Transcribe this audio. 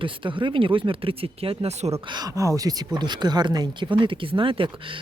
300 гривень, розмір 35 на 40. А, ось оці подушки гарненькі. Вони такі, знаєте, як